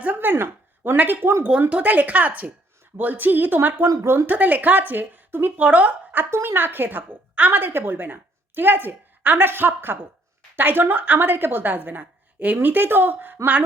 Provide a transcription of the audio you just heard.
আসবেন না। ওর নাকি কোন গ্রন্থতে লেখা আছে। বলছি তোমার কোন গ্রন্থতে লেখা আছে তুমি পড়ো, আর তুমি না খেয়ে থাকো, আমাদেরকে বলবে না, ঠিক আছে? আমরা সব খাবো, তাই জন্য আমাদেরকে বলতে আসবে না। এমনিতেই তো মানুষ।